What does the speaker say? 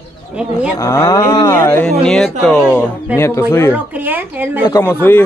Es nieto. Ah, es nieto. Nieto suyo. Yo lo crié, él me Es como su hijo.